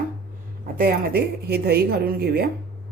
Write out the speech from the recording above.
आता यामध्ये हे दही घालून घेऊया.